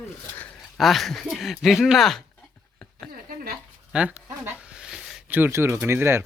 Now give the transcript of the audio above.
ಆ ನಿನ್ನ ಚೂರು ಚೂರು ಬೇಕು ನಿದ್ರೆ.